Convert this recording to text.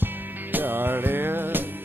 Darling.